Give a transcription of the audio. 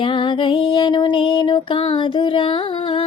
త్యాగయ్యను నేను కాదురా.